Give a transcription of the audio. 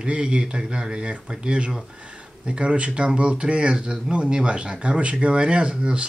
Религии и так далее, я их поддерживал. И, короче, там был тренер, ну, неважно. Короче говоря,